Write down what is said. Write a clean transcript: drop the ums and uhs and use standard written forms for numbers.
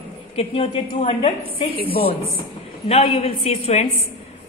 कितनी होती है? 206 bones. Now you will see students.